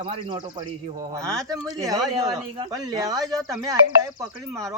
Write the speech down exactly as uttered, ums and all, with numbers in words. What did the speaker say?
તમારી નોટો પડી છે હો હો. હા, તો હું લેવા એ લઈ લેવાની ગણ. ગયો પણ લેવા જાઓ તમે આવીને ડાયરેક્ટ પકડી મારવા.